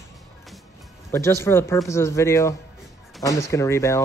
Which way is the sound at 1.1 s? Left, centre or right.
Centre.